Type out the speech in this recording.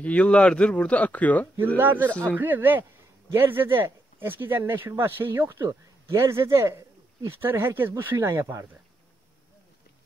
Yıllardır burada akıyor. Yıllardır akıyor ve Gerze'de eskiden meşrubat şeyi yoktu. Gerze'de iftarı herkes bu suyla yapardı.